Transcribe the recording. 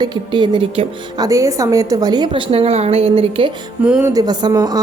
കിട്ടി എന്നിരിക്കും. അതേ സമയത്ത് വലിയ പ്രശ്നങ്ങളാണ് എന്നിരിക്കെ 3 ദിവസമോ